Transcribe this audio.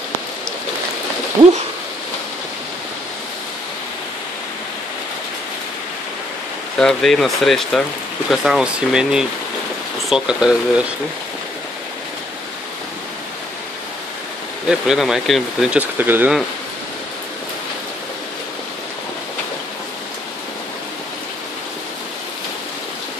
Ух! Сега вей насреща. Тук само си мени посоката, разбираш ли? Е, поне на майка ми ботаническата градина.